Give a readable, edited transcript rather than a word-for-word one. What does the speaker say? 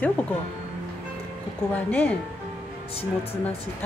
よ、ここ。ここはね、下妻市。